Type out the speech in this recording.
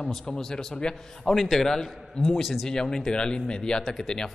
Cómo se resolvía a una integral muy sencilla, una integral inmediata que tenía.